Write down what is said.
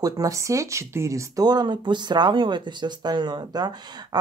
Хоть на все четыре стороны, пусть сравнивает и все остальное, да.